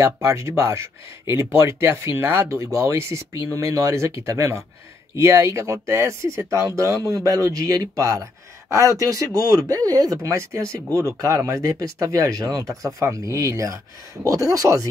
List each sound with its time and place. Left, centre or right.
0.0 s speech: right
10.2 s speech: right